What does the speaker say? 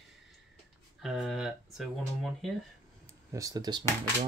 So 1 on 1 here. That's the dismounted one.